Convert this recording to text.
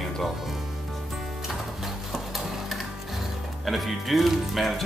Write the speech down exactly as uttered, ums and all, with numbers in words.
Hands off of them. And if you do manage